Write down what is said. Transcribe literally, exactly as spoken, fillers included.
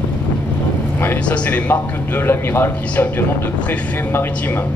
Oui, ça c'est les marques de l'amiral qui sert actuellement de préfet maritime.